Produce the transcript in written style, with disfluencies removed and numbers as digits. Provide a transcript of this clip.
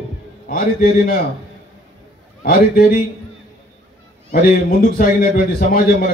ఆరితేరి మరి ముందుకు సాగినటువంటి సమాజం మన.